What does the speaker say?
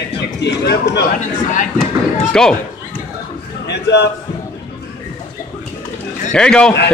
Go. Hands up. There you go.